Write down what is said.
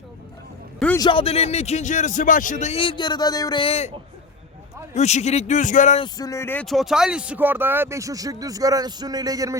Mücadelenin ikinci yarısı başladı. İlk yarıda devreye 3-2'lik Düzgören üstünlüğüyle, total skorda 5-3'lük Düzgören üstünlüğüyle girmiş.